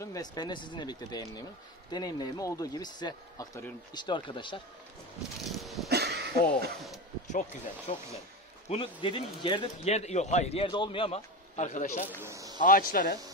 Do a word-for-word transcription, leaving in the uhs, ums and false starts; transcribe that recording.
Ve ben de sizinle birlikte deneyimliyorum. Deneyimlerimi olduğu gibi size aktarıyorum. İşte arkadaşlar. Oo, çok güzel, çok güzel. Bunu dediğim gibi yerde, yerde yok, hayır, yerde olmuyor ama arkadaşlar ağaçları.